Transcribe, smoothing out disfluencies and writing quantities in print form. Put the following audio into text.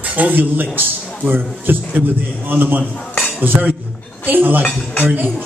All your licks were just, they were there on the money. It was very good. I liked it very much.